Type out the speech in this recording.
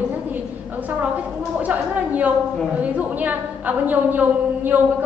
Thì sau đó khách cũng hỗ trợ em rất là nhiều. Ví dụ như có nhiều nhiều nhiều.